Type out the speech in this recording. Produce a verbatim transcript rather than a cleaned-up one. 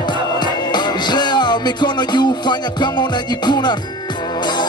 Yeah, mikono juu, fanya kama unajikuna.